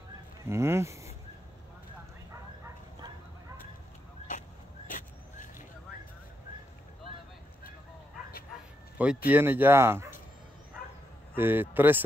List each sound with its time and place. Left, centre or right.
0.5 s speech: centre
4.3 s vehicle: left
8.9 s speech: centre
11.3 s speech: centre